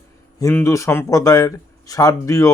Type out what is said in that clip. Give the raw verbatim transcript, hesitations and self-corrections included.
হিন্দু সম্প্রদায়ের শারদীয়।